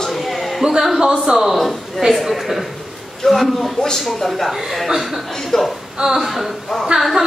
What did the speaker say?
無間放送 Facebook。今日美味しいもん食べた。いいと。嗯，他。